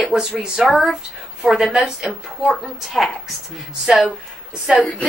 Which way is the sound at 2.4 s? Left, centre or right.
Centre.